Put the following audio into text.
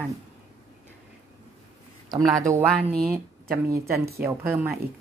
ตำราดูว่านนี้จะมีจันเขียวเพิ่มมาอีก